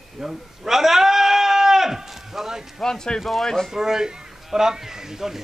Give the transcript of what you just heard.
Run on! Run two, boys. Run three. What up?